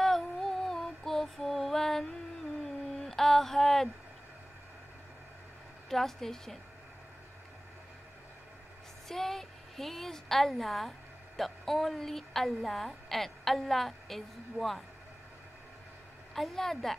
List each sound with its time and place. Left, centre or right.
0.0 s music: centre
2.6 s a sound: centre
5.9 s a woman's voice: centre
9.1 s a woman's voice: centre
16.3 s a woman's voice: centre